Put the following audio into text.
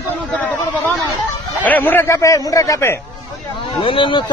ଆରେ, ମୁଣ୍ଡରେ ଚାପେ, ମୁଣ୍ଡରେ ଚାପେ। ନାଇଁ, ନାଇଁ, ନାଇଁ।